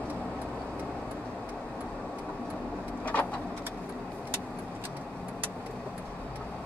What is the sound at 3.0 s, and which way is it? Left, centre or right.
Vehicle, left.